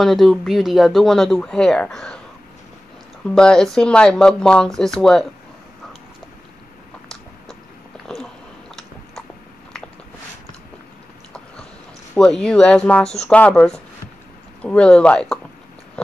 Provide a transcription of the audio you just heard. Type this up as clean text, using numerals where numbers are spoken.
Want to do beauty. I do want to do hair. But it seemed like mukbangs is what you as my subscribers really like.